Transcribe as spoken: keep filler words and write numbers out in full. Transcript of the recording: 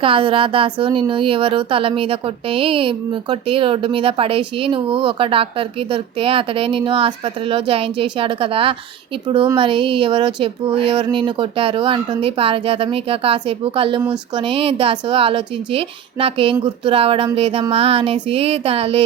కాదురా దాసు, నిన్ను ఎవరు తల మీద కొట్టి కొట్టి రోడ్డు మీద పడేసి నువ్వు ఒక డాక్టర్కి దొరికితే అతడే నిన్ను ఆసుపత్రిలో జాయిన్ చేశాడు కదా. ఇప్పుడు మరి ఎవరో చెప్పు, ఎవరు నిన్ను కొట్టారు అంటుంది పారిజాతం. ఇక కాసేపు కళ్ళు మూసుకొని దాసు ఆలోచించి నాకేం గుర్తు రావడం లేదమ్మా అనేసి తన.